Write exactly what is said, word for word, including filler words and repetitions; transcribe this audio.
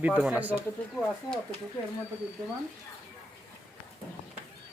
বিদ্যমান আছে। যতটুকু আছে অতটুকু এর মধ্যে বিদ্যমান।